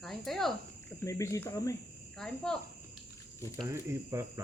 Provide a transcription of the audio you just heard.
Kain kayo. At may bisita kami. Kain po. Puta na.